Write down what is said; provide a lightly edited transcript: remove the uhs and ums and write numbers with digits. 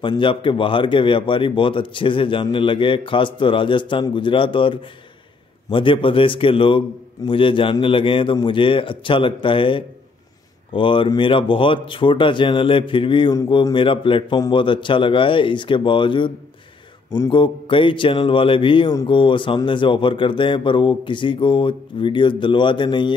पंजाब के बाहर के व्यापारी बहुत अच्छे से जानने लगे हैं। खास तो राजस्थान, गुजरात और मध्य प्रदेश के लोग मुझे जानने लगे हैं, तो मुझे अच्छा लगता है। और मेरा बहुत छोटा चैनल है, फिर भी उनको मेरा प्लेटफॉर्म बहुत अच्छा लगा है। इसके बावजूद उनको कई चैनल वाले भी उनको सामने से ऑफ़र करते हैं, पर वो किसी को वीडियोस दिलवाते नहीं है।